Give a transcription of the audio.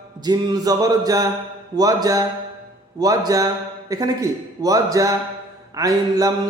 Gym জবর জা, ওয়াজা, ওয়াজা। এখানে কি ওয়াজা। আইন লাম।